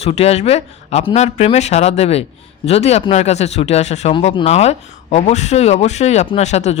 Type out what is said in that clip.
ছুটে আসবে, আপনার প্রেমে সাড়া দেবে। যদি আপনার কাছে ছুটে আসা সম্ভব না হয়, অবশ্যই অবশ্যই আপনার সাথে।